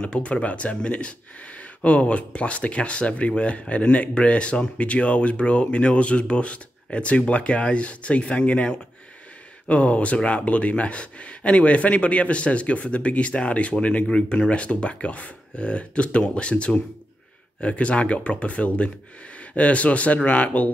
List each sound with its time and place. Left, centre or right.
0.0 s speech: left
14.0 s speech: centre; by 20.7 s left